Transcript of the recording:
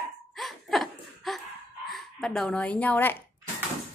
Bắt đầu nói nhau đấy.